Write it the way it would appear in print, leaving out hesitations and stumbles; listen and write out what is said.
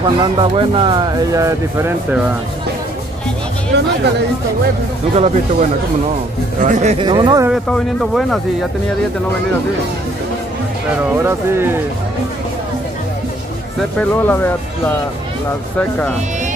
Cuando anda buena, ella es diferente, va. Yo nunca la he visto buena. Nunca la he visto buena, ¿cómo no? No, no, había estado viniendo buena, sí, ya tenía días de no venir así. Pero ahora sí se peló la seca.